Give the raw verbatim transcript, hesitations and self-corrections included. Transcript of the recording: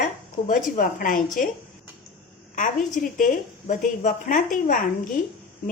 ખૂબ જ વખણાય છે. આવી જ રીતે બધી વખણાતી વાનગી.